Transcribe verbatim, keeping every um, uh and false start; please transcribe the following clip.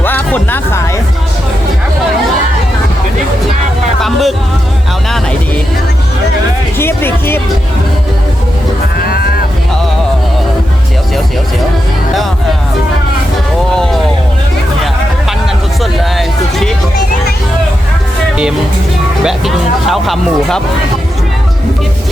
ว่าคนหน้าขาย ปลาหมึกเอาหน้าไหนดี คีบดิคีบ เออเสียวเสียวเสียวเสียวแล้วอ่า โอ้ เนี่ยปั้นกันสดๆเลยซูชิ เอ็ม แวะกินข้าวขาหมูครับ